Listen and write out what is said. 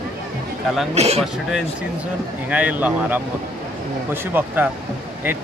कलंगूट कॉन्स्टिट्युएन्सीनसून हिंगा येयल्लो हांव आरांबोल. कशी भोगता.